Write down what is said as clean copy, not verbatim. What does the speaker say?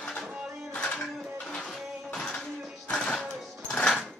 Falling over everything to reach the first.